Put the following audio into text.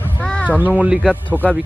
চন্দ্রমল্লিকার থোকা।